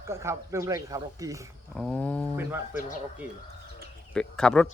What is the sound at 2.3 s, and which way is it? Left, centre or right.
Speech, centre.